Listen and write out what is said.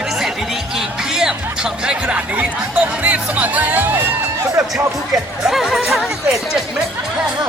พิเศษดีๆ อีกเพียบทำได้ขนาดนี้ต้องรีบสมัครแล้ว สำหรับชาวภูเก็ตรับโปรโมชั่นพิเศษ 7 เม็ดแค่